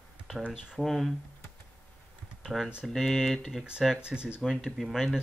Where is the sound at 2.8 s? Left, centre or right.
Centre.